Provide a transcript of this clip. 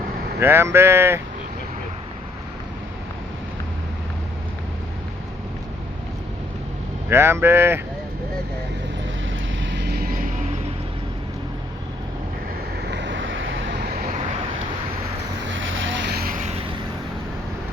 Jai Ambe. Jai Ambe.